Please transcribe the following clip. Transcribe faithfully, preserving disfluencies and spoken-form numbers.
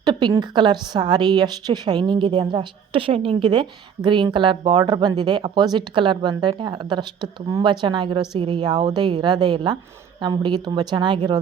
Pink colour ಸಾರಿ ಎಷ್ಟು shining ಇದೆ ಅಂದರೆ ಅಷ್ಟು ಶೈನಿಂಗ್ ಇದೆ. Green colour border ಬಂದಿದೆ. ಅಪೋಸಿಟ್ ಕಲರ್ ಬಂದರೆ ಅದರಷ್ಟು ತುಂಬ ಚೆನ್ನಾಗಿರೋ ಸೀರೆ ಯಾವುದೇ ಇರೋದೇ ಇಲ್ಲ. ನಮ್ಮ ಹುಡುಗಿ ತುಂಬ ಚೆನ್ನಾಗಿರೋದು.